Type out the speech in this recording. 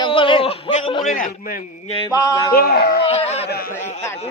แยกกันหมดเลยเนี่ย แม่งไง บ้า